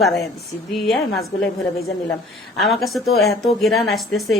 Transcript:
বাড়াইয়া দিছি, দিয়ে মাছগুলো ভরে ভেজে নিলাম। আমার কাছে তো এত গেরান আসতেছে।